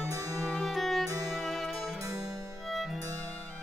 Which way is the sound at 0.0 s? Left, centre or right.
Right.